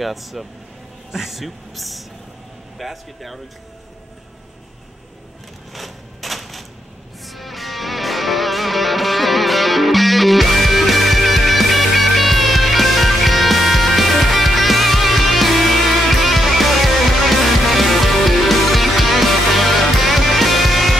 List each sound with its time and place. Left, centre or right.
0.0 s speech: centre
5.7 s a sound: centre
7.2 s music: centre